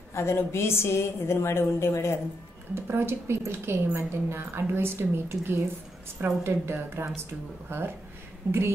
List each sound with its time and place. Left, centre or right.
0.1 s a woman's voice: left
2.7 s a woman's voice: right